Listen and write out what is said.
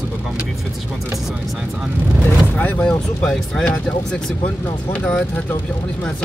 Zu bekommen. Wie fühlt sich grundsätzlich so ein X1 an? Der X3 war ja auch super. X3 hat ja auch 6 Sekunden auf 100, hat glaube ich auch nicht mal so